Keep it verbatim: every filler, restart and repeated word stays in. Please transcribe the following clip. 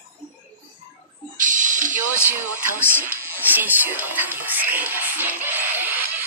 妖獣を倒し、信州の民を救います。